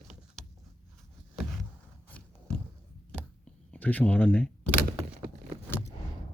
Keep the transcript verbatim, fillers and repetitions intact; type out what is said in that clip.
대충 알았네.